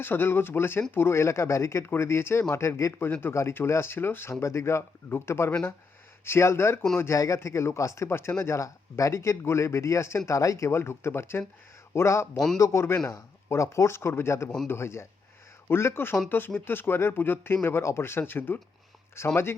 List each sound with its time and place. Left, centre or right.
0.0 s speech: left
3.0 s speech: left
7.2 s speech: left
12.5 s speech: left
13.1 s speech: left
19.2 s speech: left